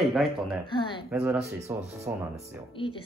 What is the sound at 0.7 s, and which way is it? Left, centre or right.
Speech, left.